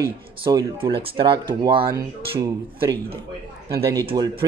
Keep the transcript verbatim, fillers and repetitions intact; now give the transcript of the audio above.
So it will extract one, two, three, and then it will print.